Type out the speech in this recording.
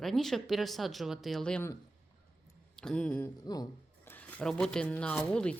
Раніше пересаджувати, але ну, роботи на вулиці.